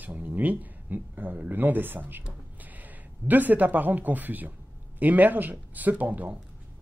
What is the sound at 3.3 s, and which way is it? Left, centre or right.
Speech, right.